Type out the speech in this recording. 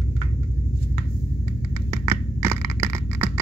(no speech)